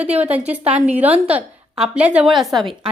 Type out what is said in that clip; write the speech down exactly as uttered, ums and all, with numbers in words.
देवतांचे स्थान निरंतर आपल्या जवळ असावे.